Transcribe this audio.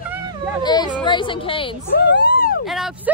Is Raising Cane's. And I'm